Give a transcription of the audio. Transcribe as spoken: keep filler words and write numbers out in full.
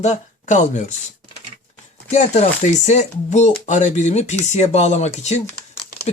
Kalmıyoruz. Diğer tarafta ise bu ara birimi P C'ye bağlamak için.